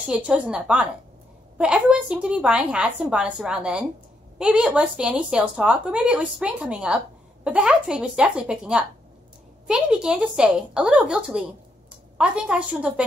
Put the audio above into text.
She had chosen that bonnet. But everyone seemed to be buying hats and bonnets around then. Maybe it was Fanny's sales talk, or maybe it was spring coming up, but the hat trade was definitely picking up. Fanny began to say, a little guiltily, "I think I shouldn't have been